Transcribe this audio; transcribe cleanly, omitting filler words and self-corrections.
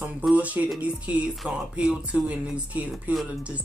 Some bullshit that these kids gonna appeal to, and these kids appeal to just